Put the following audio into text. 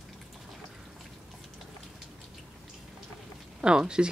Oh, she's